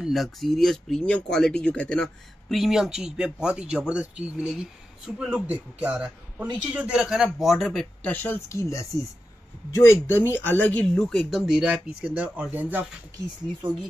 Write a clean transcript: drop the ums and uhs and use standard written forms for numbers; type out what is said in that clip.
Luxurious premium quality जो कहते हैं ना, प्रीमियम चीज पे बहुत ही जबरदस्त चीज मिलेगी। सुपर लुक देखो क्या आ रहा है। और नीचे जो दे रखा है ना बॉर्डर पे टशल्स की लेसेस, जो एकदम ही अलग ही लुक एकदम दे रहा है पीस के अंदर। ऑर्गेन्जा की स्लीव्स होगी।